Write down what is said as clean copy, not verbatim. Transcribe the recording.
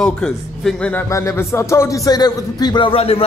Jokers. Think when that man never saw. I told you say that people are running.